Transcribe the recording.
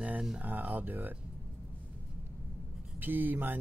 Then I'll do it. P, my